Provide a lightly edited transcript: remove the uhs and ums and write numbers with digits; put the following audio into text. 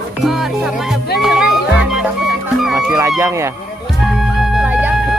Masih lajang ya? Lajang.